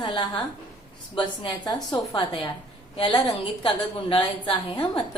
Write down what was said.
झाला हा बसण्याचा सोफा तयार. याला रंगीत कागद गुंडाळायचा आहे हा मात्र.